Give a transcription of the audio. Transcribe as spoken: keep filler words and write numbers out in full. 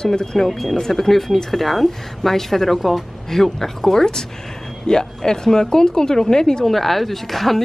Met een knoopje. En dat heb ik nu even niet gedaan. Maar hij is verder ook wel heel erg kort. Ja, echt, mijn kont komt er nog net niet onderuit. Dus ik ga hem niet.